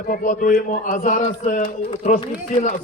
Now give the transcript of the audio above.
Поаплодуємо. А зараз трошки всі на.